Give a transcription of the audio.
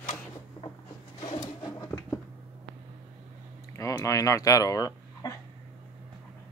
Oh, now you knocked that over.